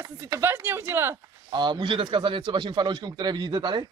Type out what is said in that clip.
Jsem si to vážně užila. A můžete vzkázat něco vašim fanouškům, které vidíte tady?